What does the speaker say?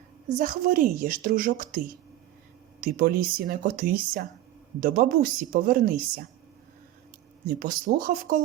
Захворієш, дружок, ти. Ти по лісі не котися, до бабусі повернися. Не послухав.